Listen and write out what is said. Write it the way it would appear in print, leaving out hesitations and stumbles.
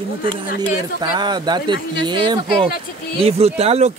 No te das libertad, date tiempo, disfrutar lo que.